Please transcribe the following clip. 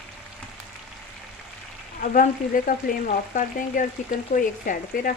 अब हम चूल्हे का फ्लेम ऑफ कर देंगे और चिकन को एक साइड पे रख।